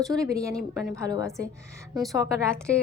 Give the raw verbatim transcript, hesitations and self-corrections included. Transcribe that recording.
প্রচুরই বিরিয়ানি মানে ভালোবাসে। সকাল রাত্রে।